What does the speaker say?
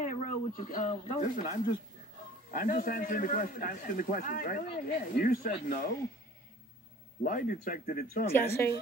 Ahead, roll with you. Go Listen, I'm just answering the question, asking the questions, right? Go ahead, yeah. You said no. Lie detector determined.